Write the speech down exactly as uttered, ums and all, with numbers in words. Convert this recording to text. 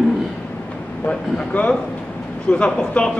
Ouais. D'accord? Chose importante.